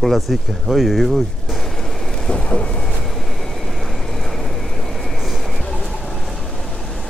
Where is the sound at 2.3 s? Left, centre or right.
Left.